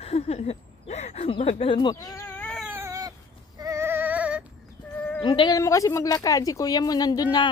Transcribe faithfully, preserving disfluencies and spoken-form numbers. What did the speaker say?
Ang bagal mo. Ang tagal mo kasi maglakad. Si kuya mo nandun na.